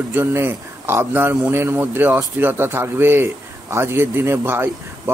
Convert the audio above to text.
জন্যে আপনার মনের মধ্যে অস্থিরতা থাকবে। আজকের দিনে ভাই বা।